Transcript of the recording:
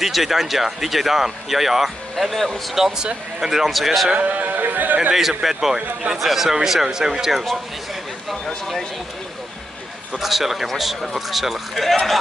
DJ Danja, DJ Daan, ja. En onze dansen. En de danseressen. En deze bad boy. Sowieso, sowieso. Het wordt gezellig, jongens, het wordt gezellig.